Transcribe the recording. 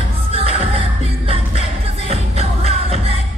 It's gonna happen like that, 'cause ain't no holler back.